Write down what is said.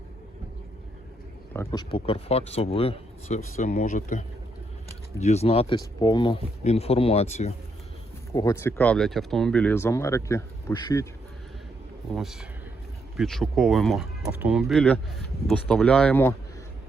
Також по Carfax ви це все можете дізнатись повну інформацію. Кого цікавлять автомобілі з Америки, пишіть. Ось підшуковуємо автомобілі, доставляємо.